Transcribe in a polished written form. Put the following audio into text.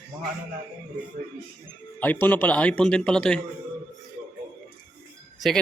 Mga ano natin, refurbish. iPhone na pala. iPhone din pala to eh. Second.